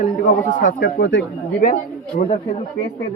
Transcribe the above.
চ্যানেলটিকে অবশ্যই সাবস্ক্রাইব করে দিবেন এবং যারা ফেসবুক পেজ থেকে।